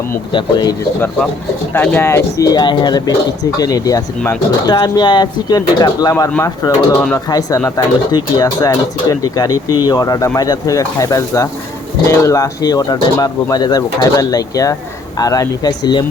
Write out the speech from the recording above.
মুখ দেখো এডিট করবাম। তা আমি আইসি, আইহারে বেশি চিকেন এডি আছেন মাংস। তা আমি আয়া চিকেনটি কাটলাম, আর মাস্টার বলে অন্য খাইছে না। তাই আমি ঠিকই আছে, আমি চিকেনটি কাটি, তুই অর্ডারটা মাইরা থেকে খাইবার যা। হে লাস্টে অর্ডারটা মারবো, মাইরা যাবো খাইবার লাইকিয়া। আর আমি খাইছি লেম্বু।